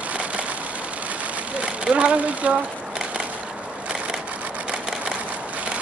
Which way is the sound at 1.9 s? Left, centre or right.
Right.